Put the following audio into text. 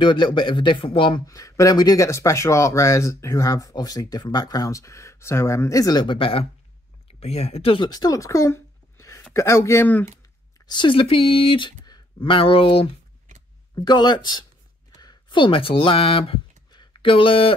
Do a little bit of a different one. But then we do get the special art rares who have obviously different backgrounds. So it is a little bit better. But yeah, it does look, still looks cool. Got Elgyem, Sizzlipede, Marill, Golett, Full Metal Lab, Gola,